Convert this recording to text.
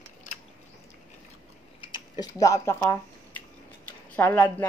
Isda at saka salad na.